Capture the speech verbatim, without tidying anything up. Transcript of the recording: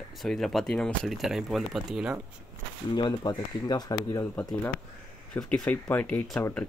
So இதில் பார்த்தீங்கன்னா உங்களுக்கு சொல்லித்தரேன். இப்போ வந்து பார்த்தீங்கன்னா இங்கே வந்து பார்த்தீங்கன்னா king of clan கீழே வந்து பார்த்தீங்கன்னா fifty five point eight seven இருக்குது.